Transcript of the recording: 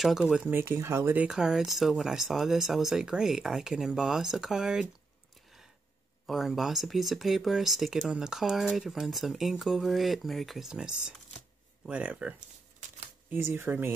Struggle with making holiday cards, so when I saw this, I was like, great, I can emboss a card or emboss a piece of paper, stick it on the card, run some ink over it, Merry Christmas, whatever. Easy for me.